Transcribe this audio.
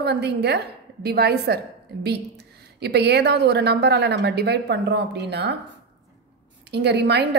வந்து இங்கே divisor B. இப்போ ஏதாவது ஒரு நம்பரால் நம்ம டிவைட் பண்ணுறோம் அப்படின்னா இங்கே ரிமைண்டர்.